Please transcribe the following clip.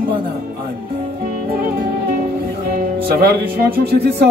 Bana anne. Bu sefer düşman çok çetin.